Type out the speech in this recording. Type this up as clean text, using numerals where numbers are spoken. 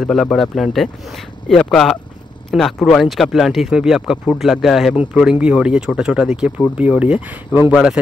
वाला बड़ा प्लांट है। ये आपका नागपुर ऑरेंज का प्लांट है, इसमें भी आपका फ्रूट लग गया है एवं फ्लोरिंग भी हो रही है, छोटा छोटा देखिए फ्रूट भी हो रही है एवं बड़ा।